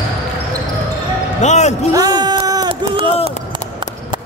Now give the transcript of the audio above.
Nice, good. Ah, good.